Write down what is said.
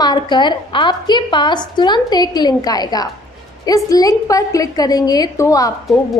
मारकर आपके पास तुरंत एक लिंक आएगा। इस लिंक पर क्लिक करेंगे तो आपको।